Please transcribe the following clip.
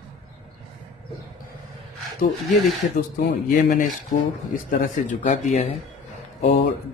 तो ये देखिए दोस्तों, ये मैंने इसको इस तरह से झुका दिया है और।